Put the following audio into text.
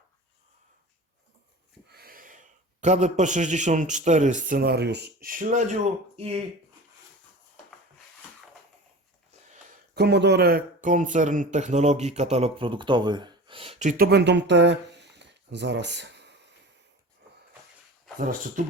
KDP64 scenariusz Śledziu i Commodore Koncern Technologii katalog produktowy. Czyli to będą te... Zaraz. Zaraz, czy tu